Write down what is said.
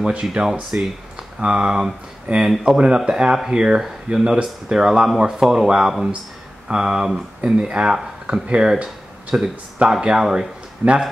What you don't see. And opening up the app here, you'll notice that there are a lot more photo albums in the app compared to the stock gallery. And that's